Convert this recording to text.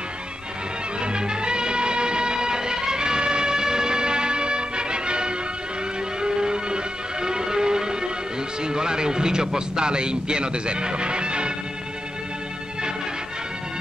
Un singolare ufficio postale in pieno deserto.